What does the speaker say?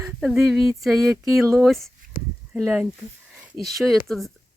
Дивіться, який лось. Гляньте. І що я тут?